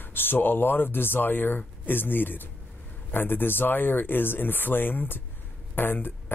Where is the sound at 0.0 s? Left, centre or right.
Left.